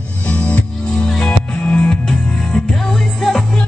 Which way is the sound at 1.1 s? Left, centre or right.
Centre.